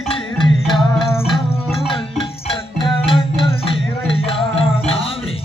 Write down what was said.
திரியாமல் சஞ்சலங்கள் நிறையாமல்.